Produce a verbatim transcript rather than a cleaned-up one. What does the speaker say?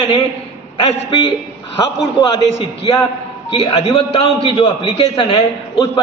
ने एसपी हापुड़ को आदेशित किया कि अधिवक्ताओं की जो एप्लीकेशन है उस पर।